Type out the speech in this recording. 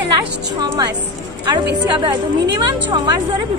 Last 6 মাস, আরো বেশি হবে হয়তো, মিনিমাম 6 মাস ধরে।